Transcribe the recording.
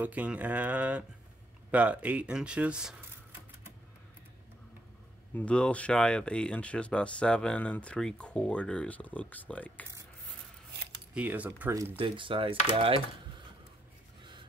Looking at about 8 inches. A little shy of 8 inches, about 7 3/4 it looks like. He is a pretty big size guy.